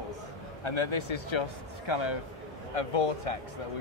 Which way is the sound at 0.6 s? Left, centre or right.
Left.